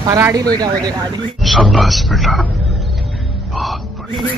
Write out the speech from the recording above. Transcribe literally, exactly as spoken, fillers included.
Ferrari ले जाओ देखो। शाबाश बेटा।